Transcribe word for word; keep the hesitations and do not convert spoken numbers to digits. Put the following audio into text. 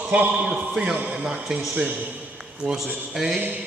Popular film in nineteen seventy? Was it A,